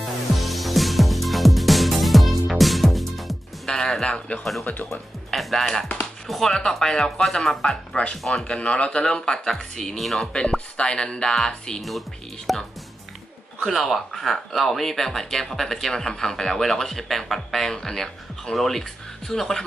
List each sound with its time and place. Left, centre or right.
0.0 s music: centre
3.7 s music: centre
4.4 s speech: centre
8.5 s speech: left; by 10.3 s centre
10.8 s speech: centre
12.5 s speech: centre
13.7 s speech: centre